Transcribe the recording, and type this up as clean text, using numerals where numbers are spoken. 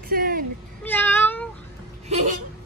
Meow.